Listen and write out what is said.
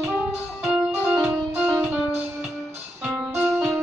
(no speech)